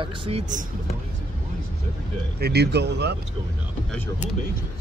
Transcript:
Back seats, they do go up. As your home ages.